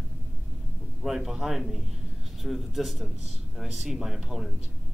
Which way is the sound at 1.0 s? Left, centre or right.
Centre.